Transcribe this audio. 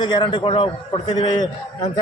Guarantee ಕೊಡ್ತಿದ್ದೀವಿ ಅಂತ.